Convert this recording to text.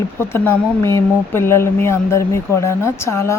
వెళ్ళిపోతున్నాము మేము, పిల్లలు, మీ అందరిమీ కూడా. చాలా.